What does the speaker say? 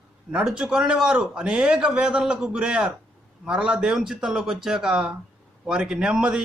నడుచుకొనని వారు అనేక వేదనలకు గురయ్యారు. మరలా దేవుని చిత్తంలోకి వచ్చాక వారికి నెమ్మది.